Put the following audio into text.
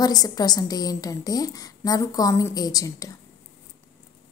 Receptors అంటే ఏంటంటే nerve coming agent.